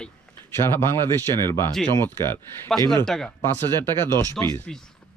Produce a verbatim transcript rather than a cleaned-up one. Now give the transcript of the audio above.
সারা Bangladesh channel, বাহ চমৎকার। পাঁচ হাজার টাকা। পাঁচ হাজার টাকা দশ পিস।